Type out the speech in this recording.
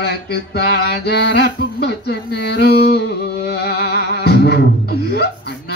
தாளஞ்சரப்பும் பச்ச நேரு.